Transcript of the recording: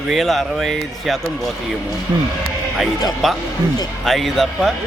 వేల 65% పోతాయేమో. అవి తప్ప.